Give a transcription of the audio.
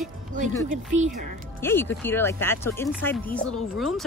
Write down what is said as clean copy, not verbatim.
Like you can feed her. Yeah, you could feed her like that. So inside these little rooms